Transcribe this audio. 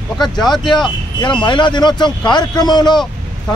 ఒక జాతీయ ఇలా మహిళా దినోత్సవం కార్యక్రమంలో.